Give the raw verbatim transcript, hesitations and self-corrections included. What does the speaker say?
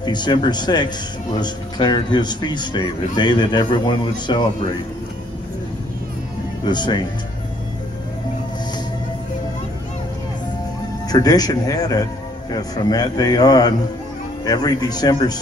December sixth was declared his feast day, the day that everyone would celebrate the saint. Tradition had it that from that day on, every December